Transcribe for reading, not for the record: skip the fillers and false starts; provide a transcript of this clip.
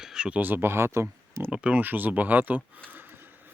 Що то забагато. Ну, напевно, що забагато.